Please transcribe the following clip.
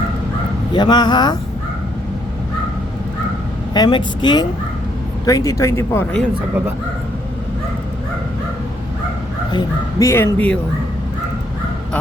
Yamaha MX King 2024. Ayun sa baba. Ayun, BNBO.